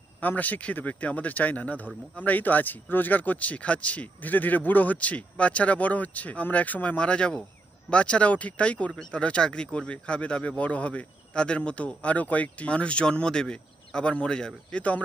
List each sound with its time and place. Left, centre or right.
0.2 s speech: left